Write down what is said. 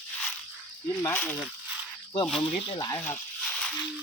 ดินหมักนี่ก็เพิ่มผลผลิตได้หลายครับ